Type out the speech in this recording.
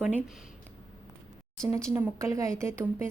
చిన్న చిన్న ముక్కలుగా అయితే తుంపేసి.